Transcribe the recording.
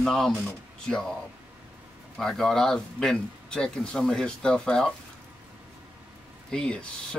Phenomenal job. My God, I've been checking some of his stuff out. He is